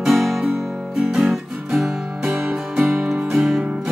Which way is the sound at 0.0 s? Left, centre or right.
Centre.